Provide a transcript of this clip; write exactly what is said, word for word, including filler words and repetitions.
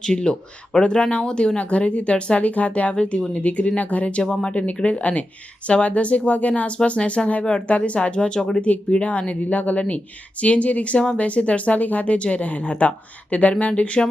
જિલ્લો વડોદરાનાઓ તેઓના ઘરેથી તરસાલી ખાતે આવેલ તેઓની દીકરીના ઘરે જવા માટે નીકળેલ અને સવા દસેક વાગ્યાના આસપાસ નેશનલ હાઈવે અડતાલીસ આજવા ચોકડીથી એક પીળા અને લીલા કલરની સીએનજી રિક્ષામાં બેસી તરસાલી ખાતે જઈ રહેલ હતા. તે દરમિયાન રિક્ષામાં.